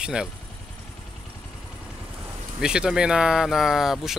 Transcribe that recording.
Chinelo. Mexi também na bucha.